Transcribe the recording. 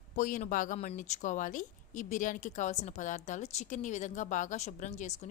పొయ్యిను బాగా మండించుకోవాలి. ఈ బిర్యానీకి కావాల్సిన పదార్థాలు: చికెన్ ఈ విధంగా బాగా శుభ్రం చేసుకుని.